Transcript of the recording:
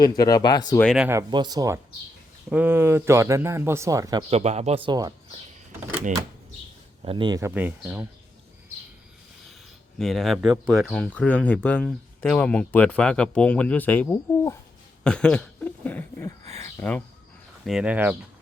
นกระบะสวยนะครับบ่ซอด เออ จอดนานๆบ่ซอดครับ กระบะบ่ซอด นี่ อันนี้ครับนี่เอา นี่นะครับ เดี๋ยวเปิดห้องเครื่องให้เบิ่งแต่ว่าหม่องเปิดฝากระโปรงเพิ่นอยู่ไสบุ เอา นี่นะครับ